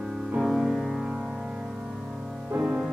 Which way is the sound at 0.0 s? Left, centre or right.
Centre.